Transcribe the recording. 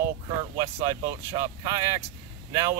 All current Westside Boat Shop kayaks, now.